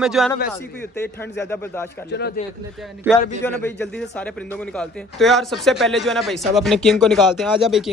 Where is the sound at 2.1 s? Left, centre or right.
Left.